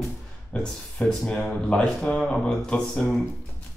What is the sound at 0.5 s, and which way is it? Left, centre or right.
Speech, centre.